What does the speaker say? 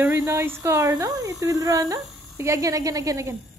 Very nice car, no? It will run, no? Sige, again, again, again, again.